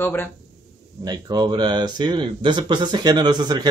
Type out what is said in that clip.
Cobra. Night Cobra, sí, pues ese género, ese es el